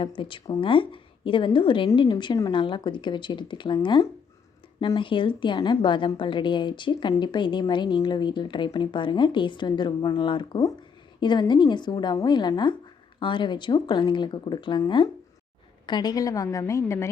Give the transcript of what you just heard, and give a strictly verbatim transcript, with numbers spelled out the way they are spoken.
வச்சுக்கோங்க. இதை வந்து ஒரு ரெண்டு நிமிஷம் நம்ம நல்லா கொதிக்க வச்சு எடுத்துக்கலாங்க. நம்ம ஹெல்த்தியான பாதாம் பால் ரெடி ஆயிடுச்சு. கண்டிப்பாக இதே மாதிரி நீங்களும் வீட்டில் ட்ரை பண்ணி பாருங்கள். டேஸ்ட் வந்து ரொம்ப நல்லாயிருக்கும். இதை வந்து நீங்கள் சூடாகவும் இல்லைன்னா ஆற வச்சும் குழந்தைங்களுக்கு கொடுக்கலாங்க. கடைகளில் வாங்காமல் இந்த மாதிரி.